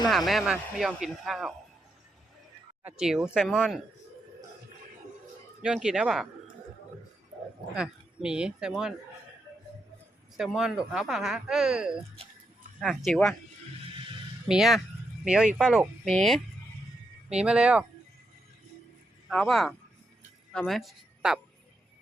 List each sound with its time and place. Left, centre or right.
0.1 s speech: centre
2.8 s speech: centre
5.6 s speech: centre
7.8 s speech: centre
10.3 s speech: centre
13.8 s a sound: right
14.4 s speech: centre
19.3 s speech: centre